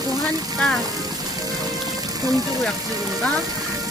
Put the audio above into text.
하니까 돈 주고 약 주고인가?